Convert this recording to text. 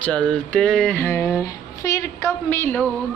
चलते हैं, फिर कब मिलोगे।